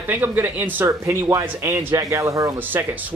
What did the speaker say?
I think I'm going to insert Pennywise and Jack Gallagher on the second